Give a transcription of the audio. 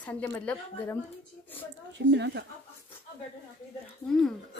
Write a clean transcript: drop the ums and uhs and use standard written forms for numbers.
ठंडे मतलब गरम।